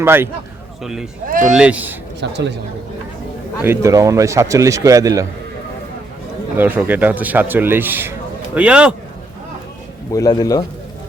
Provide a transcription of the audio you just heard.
ভাই? 40। 40। 47। এই তো রমন ভাই 47 করে দিল। দর্শক, এটা হচ্ছে 47 বইলা দিল।